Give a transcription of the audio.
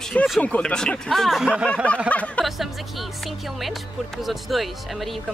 Quem é que não conta? Nós estamos aqui 5 elementos, porque os outros dois, a Maria e o